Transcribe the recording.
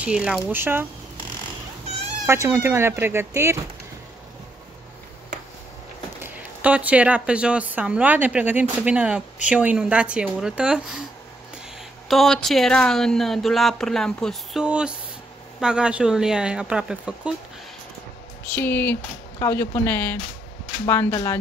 Și la ușă. Facem ultimele pregătiri. Tot ce era pe jos am luat, ne pregătim să vină și o inundație urâtă. Tot ce era în dulapuri le-am pus sus, bagajul e aproape făcut și Claudiu pune bandă la